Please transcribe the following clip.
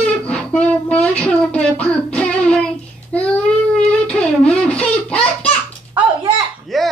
All my trouble comes away. Oh, yeah! Yeah!